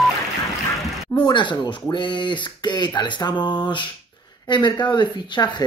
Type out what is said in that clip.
Buenas amigos culés, ¿qué tal estamos? El mercado de fichaje.